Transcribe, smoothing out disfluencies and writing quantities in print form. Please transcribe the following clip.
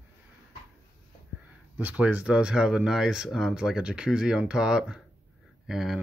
This place does have a nice, it's like a jacuzzi on top and